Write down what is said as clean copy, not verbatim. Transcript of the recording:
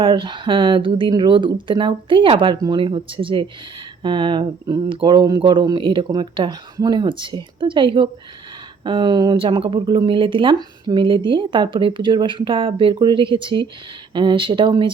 আর দুদিন রোদ উঠতে না উঠতেই আবার মনে হচ্ছে যে গরম গরম এরকম একটা মনে হচ্ছে। তো যাই হোক, জামা কাপড়গুলো মেলে দিলাম, মেলে দিয়ে তারপরে পুজোর বাসনটা বের করে রেখেছি, সেটাও মেজে।